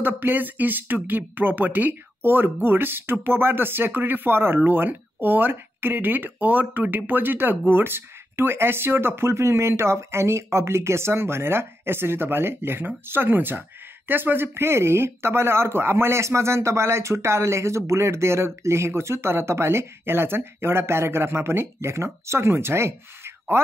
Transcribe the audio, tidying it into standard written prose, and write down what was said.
The pledge is to give property or goods to provide the security for a loan or credit or to deposit a goods to assure the fulfillment of any obligation भनेर यसरी तपाईँले लेख्न सक्नुहुन्छ। त्यसपछि फेरि तपाईँले अर्को, अब मैले यसमा चाहिँ तपाईँलाई छुट्याएर लेखेको छु, बुलेट दिएर लेखेको छु, तर तपाईँले यसलाई चाहिँ एउटा प्याराग्राफमा पनि लेख्न सक्नुहुन्छ है।